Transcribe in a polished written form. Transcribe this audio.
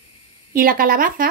Y la calabaza,